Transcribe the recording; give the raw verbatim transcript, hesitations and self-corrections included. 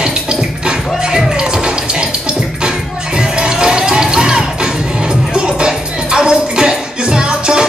Full effect, I won't forget your style, charm.